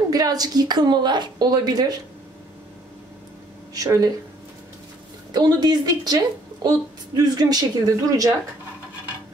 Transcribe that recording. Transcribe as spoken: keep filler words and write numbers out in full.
Birazcık yıkılmalar olabilir. Şöyle onu dizdikçe o düzgün bir şekilde duracak.